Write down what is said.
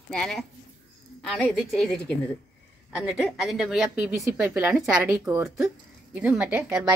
ഞാൻ ആണ് ഇത് ചെയ്തിരിക്കുന്നത്. എന്നിട്ട് അതിന്റെ PVC പൈപ്പിലാണ് ചരടി കോർത്ത് ഇത് മറ്റേ ഹെർബാ.